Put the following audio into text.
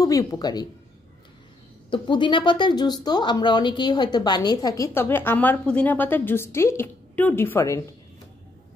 খুবই উপকারী। তো পুদিনা পাতার জুস তো আমরা অনেকেই হয়তো বানিয়ে থাকি, তবে আমার পুদিনা পাতার জুসটি একটু ডিফারেন্ট।